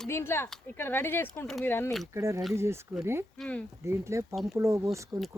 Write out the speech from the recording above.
దీంట్లో ఇక్కడ రెడీ చేసుకుంటారు మీరు అన్ని. ఇక్కడ రెడీ చేసుకొని దీంట్లో పంపులో పోసుకొని.